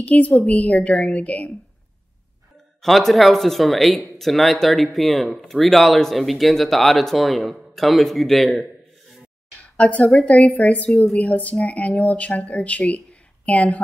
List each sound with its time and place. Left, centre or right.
0.0 s speech: left
2.8 s speech: centre
9.8 s speech: left